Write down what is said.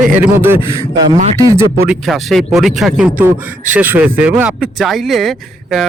এর মধ্যে মাটির যে পরীক্ষা, সেই পরীক্ষা কিন্তু শেষ হয়েছে এবং আপনি চাইলে